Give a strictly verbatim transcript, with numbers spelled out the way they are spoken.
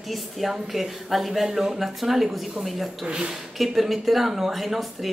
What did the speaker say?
Artisti anche a livello nazionale, così come gli attori, che permetteranno ai nostri